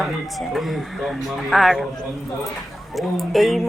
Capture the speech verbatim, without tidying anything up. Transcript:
হচ্ছে। আর এই।